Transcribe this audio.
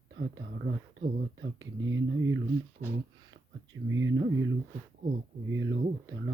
dhataraṭṭho, dakkhiṇena virūḷhako, pacchimena virūpakkho, kuvero uttaraṃ.